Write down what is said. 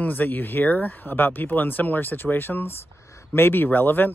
Things that you hear about people in similar situations may be relevant.